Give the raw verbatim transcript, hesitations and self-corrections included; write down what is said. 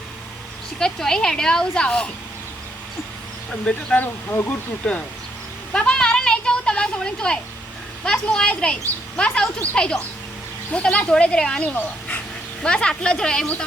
શિખર ચોઈ હેડ્યો આવું જાઓ. પણ બેટા, તારું હગું તૂટે. બાપા, મારે નહીં જવું તમારા જોડે ચોય. બસ હું આ જ રહીશ. બસ આવું ચૂપ થઈ જાઓ. હું તમારા જોડે જ રહેવાની હવે. બસ આટલો જ રહે હું.